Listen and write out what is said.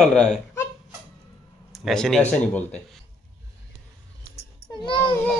डाल रहा है। ऐसे नहीं, ऐसे नहीं बोलते।